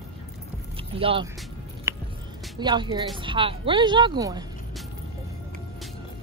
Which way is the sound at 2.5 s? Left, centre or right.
Centre.